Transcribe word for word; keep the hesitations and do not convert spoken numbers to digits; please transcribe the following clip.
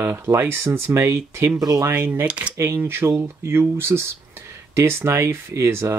License-made Timberline Neck Angel uses. This knife is a